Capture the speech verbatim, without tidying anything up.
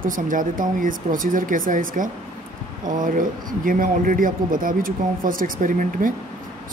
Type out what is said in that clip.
समझा देता हूँ ये प्रोसीजर कैसा है इसका, और ये मैं ऑलरेडी आपको बता भी चुका हूँ फर्स्ट एक्सपेरिमेंट में।